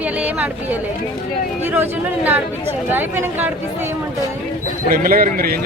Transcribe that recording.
ఏం ఆడిపియలే. ఈ రోజు నిన్న ఆడిపించిండ్రు. అయిపోయినాక ఆడిపిస్తే ఏముంటుంది? ఇప్పుడు ఎమ్మెల్యే గారికి మీరు ఏం